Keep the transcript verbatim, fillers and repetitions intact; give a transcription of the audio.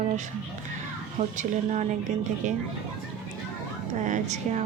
হচ্ছিল না অনেক দিন থেকে, তাই আজকে।